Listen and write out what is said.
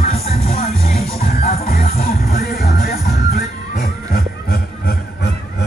Sete Martins, aperta o play, aperta o play.